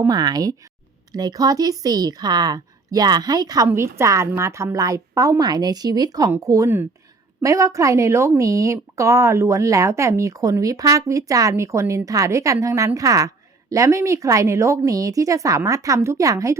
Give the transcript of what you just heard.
หมาย ในข้อที่ 4 ค่ะ อย่าให้คำวิจารณ์มาทำลายเป้าหมายในชีวิตของคุณ ไม่ว่าใครในโลกนี้ก็ล้วนแล้วแต่มีคนวิพากษ์วิจารณ์มีคนนินทาด้วยกันทั้งนั้นค่ะ และไม่มีใครในโลกนี้ที่จะสามารถทำทุกอย่างให้